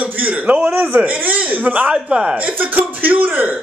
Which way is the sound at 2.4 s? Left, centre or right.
Right.